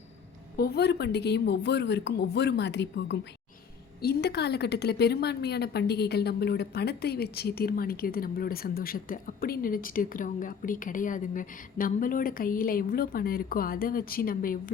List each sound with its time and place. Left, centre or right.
0.5 s a woman's voice: left